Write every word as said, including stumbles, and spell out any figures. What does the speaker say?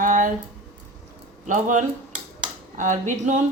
আর লবণ আর বিট নুন।